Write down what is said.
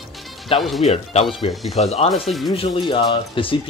That was weird. That was weird because honestly, usually the CP.